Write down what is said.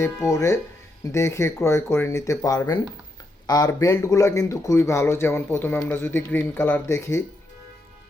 পরে দেখে ক্রয় করে নিতে পারবেন। আর বেল্টগুলো কিন্তু খুবই ভালো। যেমন প্রথমে আমরা যদি গ্রিন কালার দেখি।